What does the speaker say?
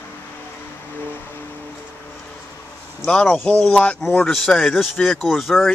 Not a whole lot more to say. This vehicle is very